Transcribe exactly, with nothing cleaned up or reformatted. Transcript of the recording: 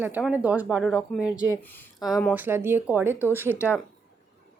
মানে দশ বারো রকমের যে মশলা দিয়ে করে, তো সেটা।